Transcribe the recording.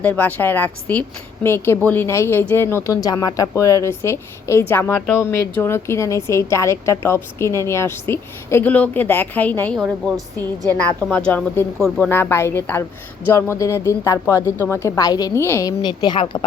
বাসায় রাখছি, মেয়েকে বলি নাই। এই যে নতুন জামাটা পরে রয়েছে, এই জামাটাও মেয়ের জন্য কিনে নিয়েছি, এইটা আরেকটা টপস কিনে নিয়ে আসছি। এগুলো ওকে দেখাই নাই, ওরে বলছি যে না তোমার জন্মদিন করব না বাইরে, তার জন্মদিনের দিন তারপর দিন তোমাকে বাইরে নিয়ে এমনিতে হালকা।